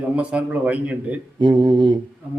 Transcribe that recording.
நம்ம சார்பில் வைங்கன்ட்டு. ம் ம் ம். நம்ம.